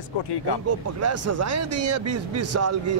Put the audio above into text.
इसको ठीक है, उनको पकड़ा है, सजाएं दी हैं 20-20 साल की।